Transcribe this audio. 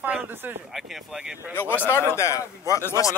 Final decision. I can't fly gay press. Yo, what started that? There's no one.